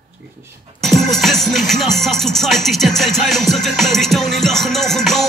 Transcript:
Check ich nicht. Du musst wissen, im Knast hast du Zeit, dich der Zeltheilung zu widmen. Dich Tony lachen auch im Bau.